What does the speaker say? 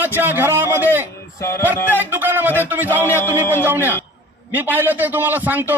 घरामध्ये, प्रत्येक दुकानामध्ये तुम्ही जाऊन या, तुम्ही पण जाऊन या. मी पाहिलं ते तुम्हाला सांगतो.